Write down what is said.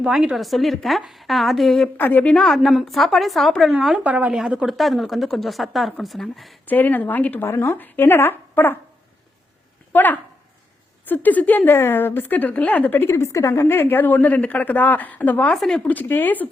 வாங்கிட்டு வர சொல்லியிருக்கேன். அது அது எப்படின்னா, நம்ம சாப்பாடே சாப்பிடலனாலும் பரவாயில்லையா, அது கொடுத்தா அதுங்களுக்கு வந்து கொஞ்சம் சத்தாக இருக்கும்னு சொன்னாங்க. சரின்னு அது வாங்கிட்டு வரணும். என்னடா போடா போடா. சுற்றி சுற்றி அந்த பிஸ்கட் இருக்குல்ல, அந்த பெடிகிரி பிஸ்கட் அங்கங்கே எங்கேயாவது ஒன்று ரெண்டு கிடக்குதா, அந்த வாசனையை பிடிச்சிக்கிட்டே.